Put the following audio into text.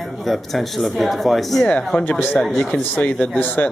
The potential of the device. Yeah, 100%. You can see that there's certainly